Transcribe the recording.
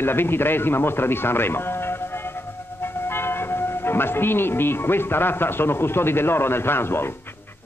Della 23ª mostra di Sanremo. Mastini di questa razza sono custodi dell'oro nel Transvaal.